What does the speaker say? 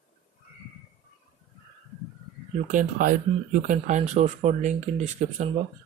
You can find source code link in description box.